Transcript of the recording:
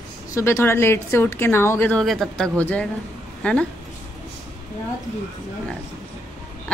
सुबह थोड़ा लेट से उठ के नहाओगे धोगे तब तक हो जाएगा, है ना? रात बीत जाए।